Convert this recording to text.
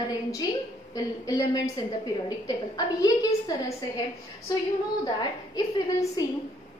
Arranging elements in the periodic table. अब ये किस तरह से है? So you know that if we will see